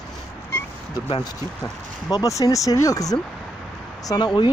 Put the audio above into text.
Dur ben tutayım. Heh. Baba seni seviyor kızım. Sana oyun